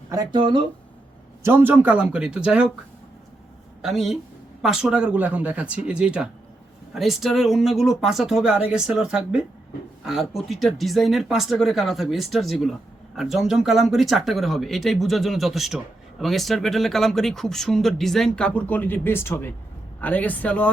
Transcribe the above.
আর একটা হলো জমজম কালামকারী। তো যাই হোক, আমি 500 টাকারগুলো এখন দেখাচ্ছি। এই যে এটা, আর স্টারের অন্যগুলো 5 হাত হবে, আরেক সেলার থাকবে। আর প্রতিটা ডিজাইনের 5টা করে কালার থাকবে স্টার যেগুলো। আর জমজম কালামকারী 4টা করে হবে, এটাই বোঝার জন্য যথেষ্ট। এবং স্টার প্যাটেলের কালামকারী খুব সুন্দর ডিজাইন, কাপড় কোয়ালিটি বেস্ট হবে। আর এক সেলোয়ার।